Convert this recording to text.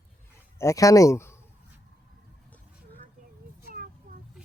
এখানে।